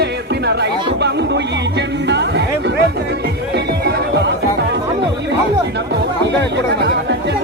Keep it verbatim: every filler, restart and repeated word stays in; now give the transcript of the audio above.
చేసిన రైతు బంధు ఈ జెండా.